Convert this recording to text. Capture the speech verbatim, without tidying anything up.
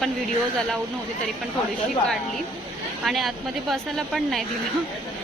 पण videos allowed नव्हते, तरी पण थोडीशी काढली आणि आतमध्ये बसायला पण नाही दिलं.